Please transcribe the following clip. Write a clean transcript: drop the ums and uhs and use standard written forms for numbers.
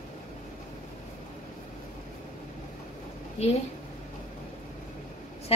ये।